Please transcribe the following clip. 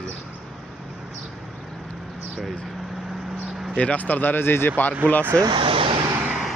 এই রাস্তার ধারে যে যে পার্কগুলো আছে।